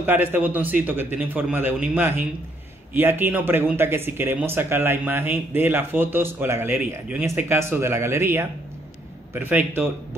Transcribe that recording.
Tocar este botoncito que tiene forma de una imagen y aquí nos pregunta que si queremos sacar la imagen de las fotos o la galería. Yo en este caso de la galería. Perfecto.